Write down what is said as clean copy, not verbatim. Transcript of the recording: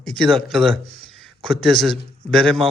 2 dakikada kotesi beremi.